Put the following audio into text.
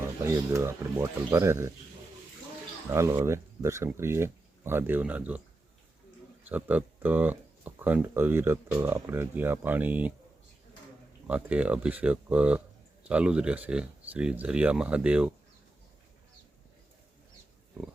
ભાઈ જ આપણે બોટલ ભરે છે. હાલો હવે દર્શન કરીએ મહાદેવના. જો સતત અખંડ અવિરત આપણે જે આ પાણી માથે અભિષેક ચાલુ જ રહેશે. શ્રી ઝરિયા મહાદેવ.